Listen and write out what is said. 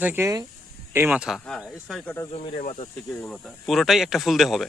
থেকে এই মাথা, হ্যাঁ, এই 6 কাঠা জমির এই মাথা থেকে এই মাথা পুরোটাই একটা ফুল দিয়ে হবে।